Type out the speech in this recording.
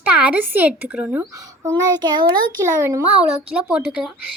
அரிசி எடுத்துக்கிறணும். உங்களுக்கு எவ்வளோ கிலோ வேணுமோ அவ்வளோ கிலோ போட்டுக்கலாம்.